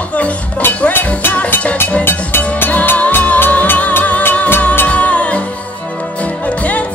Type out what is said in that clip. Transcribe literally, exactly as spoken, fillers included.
No break past judgment tonight. Against.